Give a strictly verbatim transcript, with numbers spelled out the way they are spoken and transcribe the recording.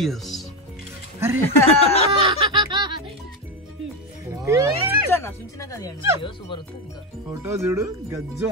Photo చూడు గజ్జు.